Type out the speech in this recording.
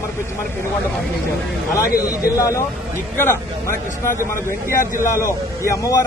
సమర్పించమని పెనుగొండ పంపించారు. అలాగే ఈ జిల్లాలో ఇక్కడ మన కృష్ణా, మనకు ఎన్టీఆర్ జిల్లాలో ఈ అమ్మవారి.